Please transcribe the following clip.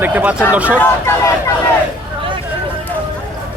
দেখতে পাচ্ছেন দর্শক।